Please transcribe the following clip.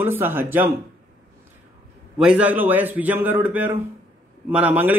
సహజం. వైజాగ్లో వైఎస్ విజయమ్మ గారు ఓడిపోయారు, మన మంగళ.